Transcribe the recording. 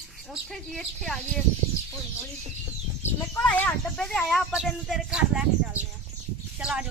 اوتھے سی، ایتھے آ گئی ہولی ہولی۔ میرے کول آیا، ڈبے تے آیا، آپاں تینوں تیرے گھر لے کے چلدے آ۔ چل آ جاؤ۔